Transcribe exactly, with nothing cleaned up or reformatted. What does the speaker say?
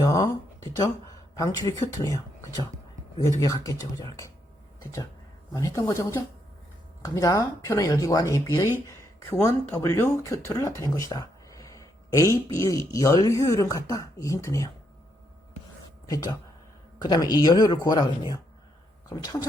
됐죠? 방출이 큐투네요. 그죠? 이게 두 개 같겠죠. 그죠? 이렇게. 됐죠? 많이 했던 거죠. 그죠? 갑니다. 표는 열기관 에이비의 큐원, 더블유, 큐투를 나타낸 것이다. 에이비의 열 효율은 같다. 이게 힌트네요. 됐죠? 그 다음에 이 열 효율을 구하라 그랬네요. 그럼 창창.